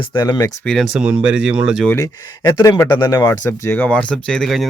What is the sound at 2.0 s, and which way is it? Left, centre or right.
Speech, left.